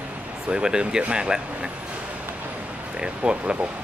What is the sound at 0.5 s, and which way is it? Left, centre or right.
Speech, centre.